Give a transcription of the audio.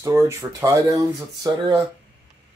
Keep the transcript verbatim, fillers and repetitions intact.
Storage for tie downs, et cetera.